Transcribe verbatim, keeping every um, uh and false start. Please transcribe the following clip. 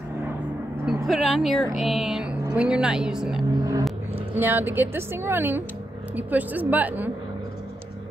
You put it on here, and when you're not using it. Now to get this thing running, you push this button.